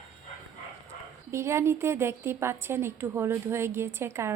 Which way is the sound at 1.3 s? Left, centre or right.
Right.